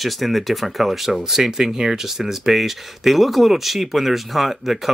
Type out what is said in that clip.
Just in the different color. So same thing here, just in this beige. They look a little cheap when there's not the color.